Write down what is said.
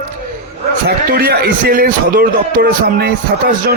Sanktoria ECL এর সদর দপ্তরের সামনে 27 জন।